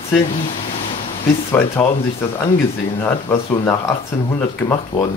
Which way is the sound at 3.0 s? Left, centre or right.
Centre.